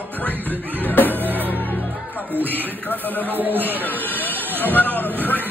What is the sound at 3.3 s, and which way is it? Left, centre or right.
Speech, right.